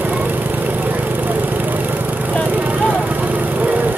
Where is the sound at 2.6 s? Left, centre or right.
Right.